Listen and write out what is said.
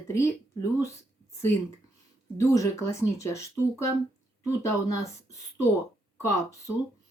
3 плюс цинк. Дуже класнюча штука. Тут у нас 100 капсул.